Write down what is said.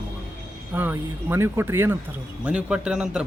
ಹಾಂ, ಈಗ ಮನವಿ ಕೊಟ್ರೆ ಏನಂತಾರೆ ಅವ್ರು? ಮನವಿ ಕೊಟ್ಟರೆ ಏನಂತಾರೆ?